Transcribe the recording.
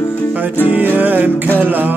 Bei dir im Keller.